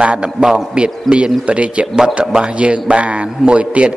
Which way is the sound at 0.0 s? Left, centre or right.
Right.